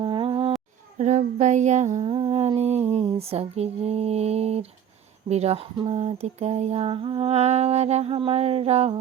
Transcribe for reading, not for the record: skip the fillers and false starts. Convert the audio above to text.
রব্বায়ানি সগীর বিরহমাতিকা ইয়া আরহামার।